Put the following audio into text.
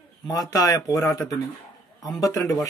മഹത്തായ പോരാട്ടത്തിന് 52 വർഷം.